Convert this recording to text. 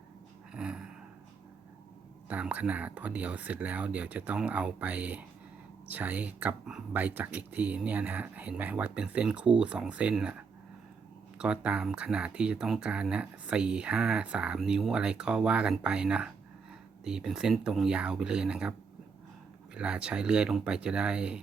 ตามขนาดเพราะเดี๋ยวเสร็จแล้วเดี๋ยวจะต้องเอาไป ใช้กับใบจักอีกทีเนี่ยนะฮะเห็นไหมวัดเป็นเส้นคู่2เส้นนะ ก็ตามขนาดที่จะต้องการนะ4 5 3 นิ้วอะไรก็ว่ากันไปนะ ตีเป็นเส้นตรงยาวไปเลยนะครับ เวลาใช้เลื่อยลงไปจะได้